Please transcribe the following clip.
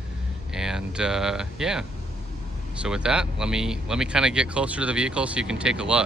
And yeah, so with that, let me kind of get closer to the vehicle so you can take a look.